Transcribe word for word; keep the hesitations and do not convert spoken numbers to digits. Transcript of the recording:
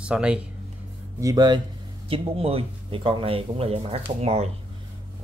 Sony gi bê chín bốn mươi thì con này cũng là giải mã không mồi.